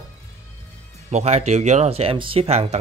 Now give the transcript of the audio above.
1-2 triệu gì đó sẽ em ship hàng tận.